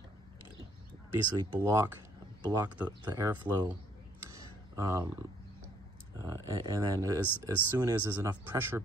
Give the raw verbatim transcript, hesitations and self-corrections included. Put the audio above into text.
Basically block, block the, the airflow. Um, uh, and, and then as, as soon as there's enough pressure